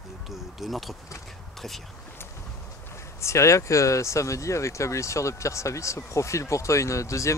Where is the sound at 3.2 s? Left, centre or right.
Left.